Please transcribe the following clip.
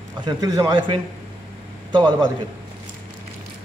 عشان تلزم معايا فين؟ الطبقة اللي بعد كده.